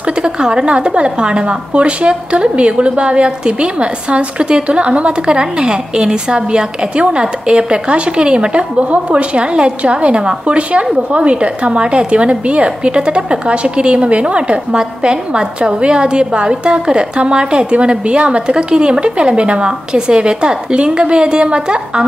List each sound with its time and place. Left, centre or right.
0.2 s a woman's voice: right
14.8 s a woman's voice: right